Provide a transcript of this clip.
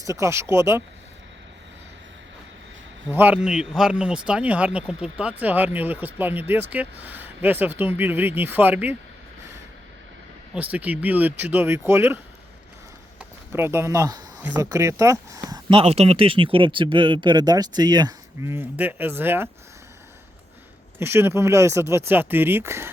Така Шкода. В гарному стані, гарна комплектація, гарні легкосплавні диски. Весь автомобіль в рідній фарбі. Ось такий білий чудовий колір. Правда, вона закрита. На автоматичній коробці передач це є DSG. Якщо не помиляюся, 20-й рік.